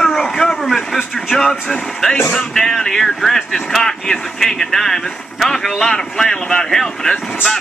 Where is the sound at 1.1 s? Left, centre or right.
Centre.